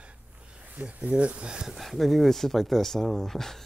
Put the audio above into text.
Yeah, I get it. Maybe we would sit like this. I don't know.